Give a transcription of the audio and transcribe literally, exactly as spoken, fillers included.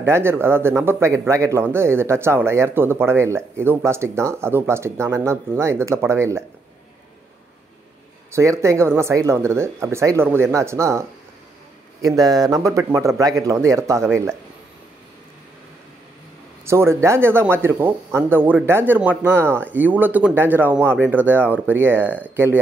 Danger, அதாவது number bracket ப்ராக்கெட்டில் வந்து இது டச் ஆகலை, எர்த்து வந்து படவே இல்லை. இதுவும் பிளாஸ்டிக் தான், அதுவும் பிளாஸ்டிக் தான். ஆனால் என்ன அப்படின்னா இந்த இடத்துல படவே இல்லை. ஸோ எர்த்து எங்கே வருதுன்னா சைடில் வந்துடுது. அப்படி சைடில் வரும்போது என்ன ஆச்சுன்னா இந்த நம்பர் பிளேட் மாற்ற ப்ராக்கெட்டில் வந்து எர்த் ஆகவே இல்லை. ஸோ ஒரு டேஞ்சர் தான் மாற்றிருக்கோம். அந்த ஒரு டேஞ்சர் மாட்டினா இவ்வளோத்துக்கும் டேஞ்சர் ஆகுமா அப்படின்றது ஒரு பெரிய கேள்வி.